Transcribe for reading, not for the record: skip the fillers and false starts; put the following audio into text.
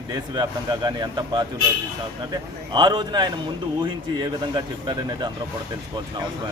దేశవ్యాప్తంగా కానీ ఎంత ప్రాచుర్యం తీసుకొస్తుందంటే ఆ రోజున ఆయన ముందు ఊహించి ఏ విధంగా చెప్పారనేది అందరూ కూడా తెలుసుకోవాల్సిన అవసరం.